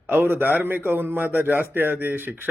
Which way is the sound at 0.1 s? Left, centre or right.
Right.